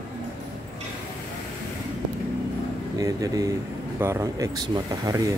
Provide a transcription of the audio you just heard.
Ini jadi barang ex Matahari ya.